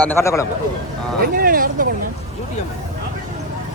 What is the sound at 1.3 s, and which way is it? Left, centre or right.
Speech, right.